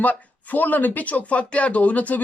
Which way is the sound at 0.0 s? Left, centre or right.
Left.